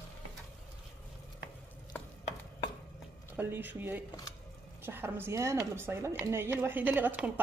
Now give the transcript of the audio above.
خليه شوية تشحر مزيان هاد البصيله، لأن هي الوحيدة اللي غتكون.